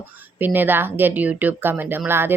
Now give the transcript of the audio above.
പിന്നെ ഇതാ get YouTube comment. നമ്മൾ ആദ്യം.